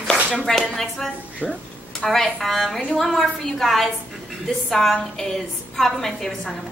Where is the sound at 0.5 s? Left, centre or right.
Centre.